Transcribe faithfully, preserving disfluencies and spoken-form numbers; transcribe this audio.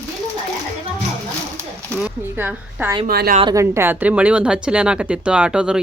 ಈಗ ಟೈಮ್ ಅಲ್ಲಿ ಆರು ಗಂಟೆ ಆತ್ರಿ. ಮಳಿ ಒಂದು ಹಚ್ಚಲೆ ಏನಾಕತ್ತಿತ್ತು ಆಟೋದವ್ರು.